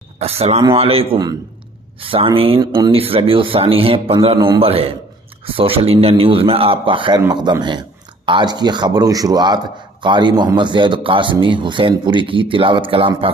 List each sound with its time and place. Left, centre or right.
0.2 s a man's voice: right